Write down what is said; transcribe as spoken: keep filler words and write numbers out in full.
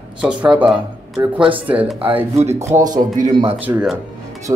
Subscriber requested I do the cost of building material. So.